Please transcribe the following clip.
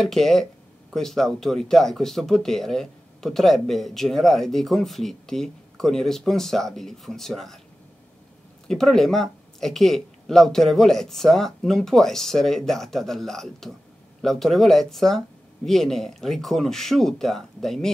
Perché questa autorità e questo potere potrebbe generare dei conflitti con i responsabili funzionari. Il problema è che l'autorevolezza non può essere data dall'alto. L'autorevolezza viene riconosciuta dai